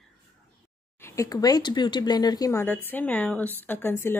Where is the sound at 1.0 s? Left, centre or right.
Left.